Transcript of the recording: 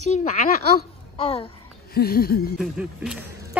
去玩了啊！嗯。